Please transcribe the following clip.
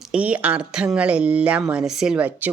ഈ അർത്ഥങ്ങളെല്ലാം മനസ്സിൽ വച്ചു.